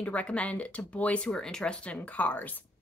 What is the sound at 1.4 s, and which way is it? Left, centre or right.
Speech, centre.